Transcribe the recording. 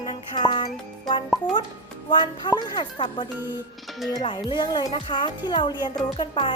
อังคาร วันพุธ วันพฤหัสบดี มีหลายเรื่องเลยนะคะที่เราเรียนรู้กันไป